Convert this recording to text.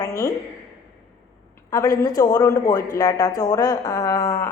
ഇറങ്ങി. അവളിന്ന് ചോറ് കൊണ്ട് പോയിട്ടില്ല കേട്ടോ. ചോറ്.